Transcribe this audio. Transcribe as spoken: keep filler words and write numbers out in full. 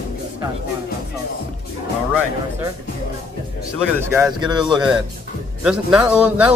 Scotch bonnet hot sauce. All right. All right, sir. So look at this, guys. Get a good look at that. Doesn't not only, not.